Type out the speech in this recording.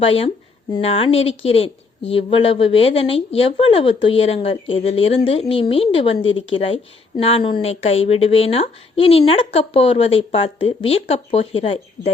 பயம்? நான் இருக்கிறேன். இவ்வளவு வேதனை, எவ்வளவு துயரங்கள், இதிலிருந்து நீ மீண்டு வந்திருக்கிறாய். நான் உன்னை கைவிடுவேனா? இனி நடக்கப் போவதை பார்த்து வியக்கப் போகிறாய்.